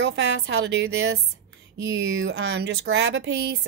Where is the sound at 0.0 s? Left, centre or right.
Right.